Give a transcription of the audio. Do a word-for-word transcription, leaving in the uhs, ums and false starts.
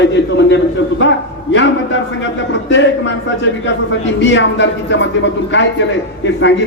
येतो म्हणण्यापेक्षा सुद्धा या मतदारसंघातल्या प्रत्येक माणसाच्या विकासासाठी मी आमदारकीच्या माध्यमातून काय केलंय हे सांगितलं.